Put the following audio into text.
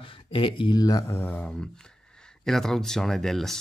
E la traduzione del